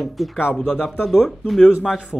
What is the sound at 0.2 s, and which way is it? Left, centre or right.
Speech, centre.